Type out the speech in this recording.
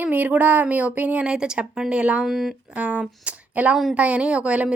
మీరు కూడా మీ ఒపీనియన్ అయితే చెప్పండి, ఎలా ఉంటాయని. ఒకవేళ.